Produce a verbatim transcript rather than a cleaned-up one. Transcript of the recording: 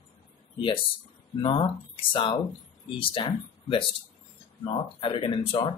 Yes, north, south, east and west. North, I have written in short.